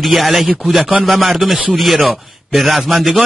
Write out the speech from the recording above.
علیه کودکان و مردم سوریه را به رزمندگان.